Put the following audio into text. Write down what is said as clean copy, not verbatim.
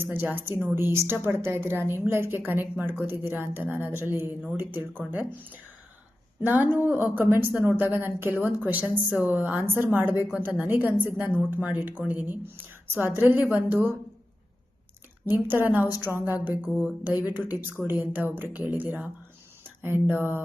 ಜಾಸ್ತಿ ನೋಡಿ ಇಷ್ಟಪಡ್ತಾ ಇದ್ದೀರಾ, ನಿಮ್ಮ ಲೈಫ್ಗೆ ಕನೆಕ್ಟ್ ಮಾಡ್ಕೋತಿದ್ದೀರಾ ಅಂತ ನಾನು ಅದರಲ್ಲಿ ನೋಡಿ ತಿಳ್ಕೊಂಡೆ. ನಾನು ಕಮೆಂಟ್ಸ್ನ ನೋಡಿದಾಗ ನಾನು ಕೆಲವೊಂದು ಕ್ವೆಶನ್ಸ್ ಆನ್ಸರ್ ಮಾಡಬೇಕು ಅಂತ ನನಗೆ ಅನ್ಸಿದ್ನ ನೋಟ್ ಮಾಡಿ ಇಟ್ಕೊಂಡಿದ್ದೀನಿ. ಸೊ ಅದರಲ್ಲಿ ಒಂದು, ನಿಮ್ಮ ಥರ ನಾವು ಸ್ಟ್ರಾಂಗ್ ಆಗಬೇಕು, ದಯವಿಟ್ಟು ಟಿಪ್ಸ್ ಕೊಡಿ ಅಂತ ಒಬ್ಬರು ಕೇಳಿದ್ದೀರಾ. ಆ್ಯಂಡ್.